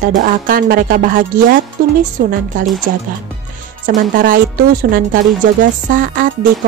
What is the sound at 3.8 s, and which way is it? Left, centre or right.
Speech, right.